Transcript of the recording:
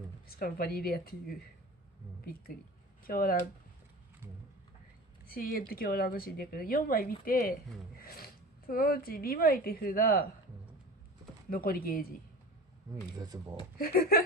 しかもバリレアっていう。びっくり。狂乱。深淵と狂乱の侵略。4枚見て、そのうち2枚手札、残りゲージ。うん、絶望。